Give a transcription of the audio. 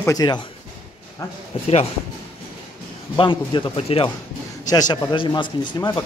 Потерял. А? Потерял. Банку где-то потерял. Сейчас, сейчас, подожди, маску не снимай пока.